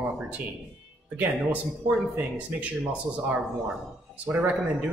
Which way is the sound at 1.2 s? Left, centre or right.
Right.